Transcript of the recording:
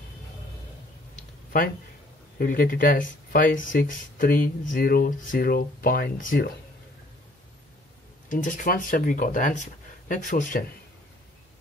Fine, you will get it as 56300.0. In just one step we got the answer. Next question.